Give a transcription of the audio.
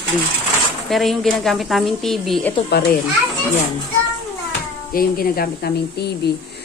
Pero yung ginagamit namin TV, ito pa rin. Yan. Yan yung ginagamit namin TV.